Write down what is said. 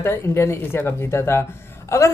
India ने Asia cup जीता था। अगर।